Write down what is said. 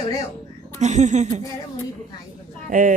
แล้ว แน่แล้วมันมีผู้ขายอยู่เพิ่นว่า เอ